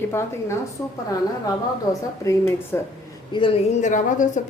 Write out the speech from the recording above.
பார்த்தீங்கன்னா சூப்பரான ரவா தோசை ப்ரீமிக்ஸு. இந்த ரவா தோசை.